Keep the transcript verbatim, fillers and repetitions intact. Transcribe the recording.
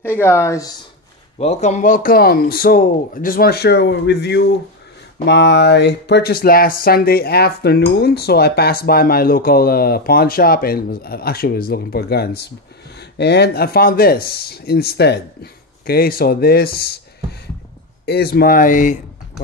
Hey guys, welcome, welcome. So I just want to share with you my purchase last Sunday afternoon. So I passed by my local uh, pawn shop and was, I actually was looking for guns, and I found this instead. Okay, so this is my